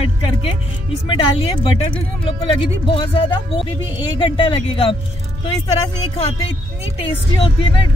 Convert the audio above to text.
Cut करके इसमें डाली है बटर, क्योंकि हम लोग को लगी थी बहुत ज़्यादा, वो भी 1 घंटा लगेगा। तो इस तरह से ये खाते इतनी टेस्टी होती है ना।